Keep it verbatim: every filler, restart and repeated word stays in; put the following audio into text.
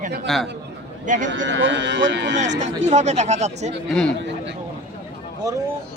হ্যাঁ। দেখেন যে গরু পরিপূর্ণ স্থান কিভাবে দেখা যাচ্ছে। হুম। গরু।